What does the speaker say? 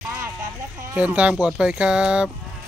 เดินทางปลอดภัยครับ